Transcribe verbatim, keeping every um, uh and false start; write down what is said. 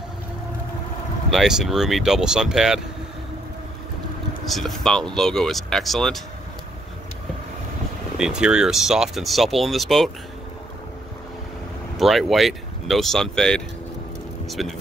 Nice and roomy double sun pad. See, the fountain logo is excellent. The interior is soft and supple in this boat. Bright white, no sun fade. It's been